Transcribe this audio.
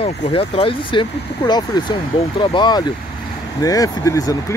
Correr atrás e sempre procurar oferecer um bom trabalho, né? Fidelizando o cliente.